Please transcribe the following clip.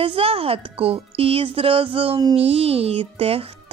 Загадку і зрозумієте,